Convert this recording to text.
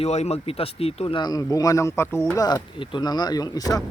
Ay magpitas dito ng bunga ng patula at ito na nga yung isa.